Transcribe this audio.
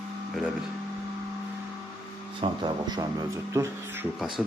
Belə bir sanitar qovşağı mövcuddur. Suşulkasıdır.